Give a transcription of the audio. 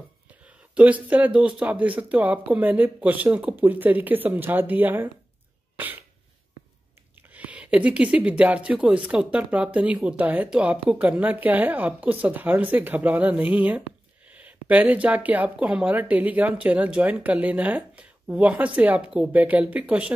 तो इस तरह दोस्तों आप देख सकते हो, आपको मैंने क्वेश्चन को पूरी तरीके समझा दिया है। यदि किसी विद्यार्थी को इसका उत्तर प्राप्त नहीं होता है तो आपको करना क्या है, आपको साधारण से घबराना नहीं है। पहले जाके आपको हमारा Telegram channel join कर लेना है, वहां से आपको वैकल्पिक क्वेश्चन।